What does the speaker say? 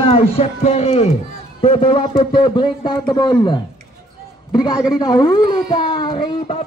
Chef Kerry. To the 150, bring down the ball. Binigay kanina, huli ka, rebound.